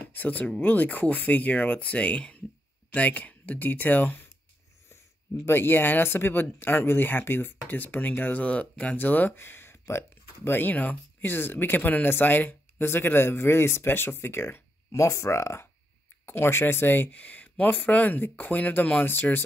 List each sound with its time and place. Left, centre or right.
0.1 s speech: left
5.4 s speech: left